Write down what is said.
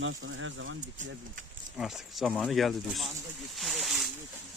Bundan sonra her zaman dikilebilir. Artık zamanı geldi diyorsun. Zamanında geçiyor diyebiliyorsun.